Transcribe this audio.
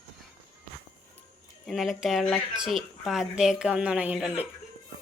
നല്ല തിളച്ച് പതയൊക്കെ ഒന്ന് ഉണങ്ങിയിട്ടുണ്ട്.